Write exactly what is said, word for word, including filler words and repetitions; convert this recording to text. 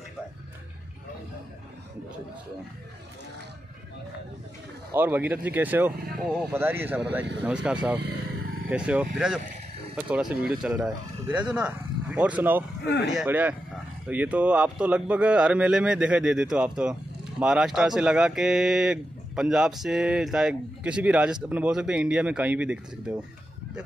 अच्छा अच्छा। और भगीरथ जी कैसे हो? ओ ओ पधारिए साहब, पधारिए। नमस्कार साहब, कैसे हो? बिराजो। बस थोड़ा सा वीडियो चल रहा है। तो बिराजो ना। और सुनाओ। बढ़िया बढ़िया है। तो ये तो आप तो लगभग हर मेले में दिखाई दे देते हो आप तो, महाराष्ट्र से लगा के पंजाब से, चाहे किसी भी राजस्थान, अपने बोल सकते हैं इंडिया में कहीं भी देख सकते हो।